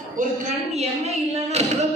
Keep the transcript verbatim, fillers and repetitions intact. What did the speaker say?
ஒரு கண் எண்ணெய் இல்லைன்னா.